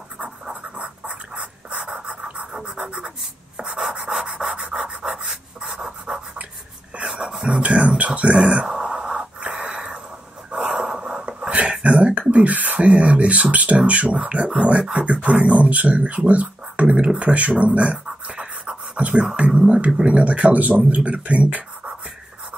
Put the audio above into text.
And down to there. Now that can be fairly substantial, that white that you're putting on, so it's worth putting a bit of pressure on there. As we might be putting other colours on, a little bit of pink.